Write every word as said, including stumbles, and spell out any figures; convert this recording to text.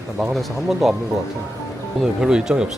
나 마그네스 한 번도 안 본 것 같아. 오늘 별로 일정이 없어.